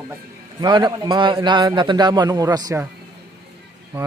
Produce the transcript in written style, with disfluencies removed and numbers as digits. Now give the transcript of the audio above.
Mga natandaan mo anong oras siya? Mga